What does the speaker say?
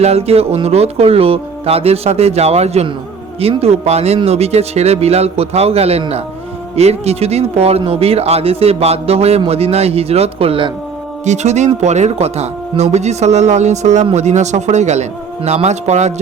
বিলালকে অনুরোধ করলো তাদের সাথে যাওয়ার জন্য, কিন্তু প্রাণের নবীকে ছেড়ে বিলাল কোথাও গেলেন না। এর কিছুদিন পর নবীর আদেশে বাধ্য হয়ে মদিনায় হিজরত করলেন। কিছুদিন পরের কথা, নবীজি সাল্লাল্লাহু আলাইহি সাল্লাম মদিনা সফরে গেলেন। নামাজ পড়ার।